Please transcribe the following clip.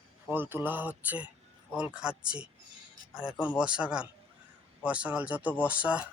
ফল তোলা হচ্ছে, ফল খাচ্ছি। আর এখন বর্ষাকাল, বর্ষাকাল যত বর্ষা।